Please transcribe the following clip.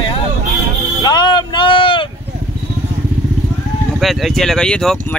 राम नाम। मुकेश ऐसे लगाइए धोख।